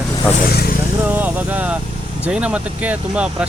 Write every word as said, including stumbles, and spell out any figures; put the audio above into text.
ಹಾಂ ಸರ್. ಗಂಗರು ಅವಾಗ ಜೈನ ಮತಕ್ಕೆ ತುಂಬ.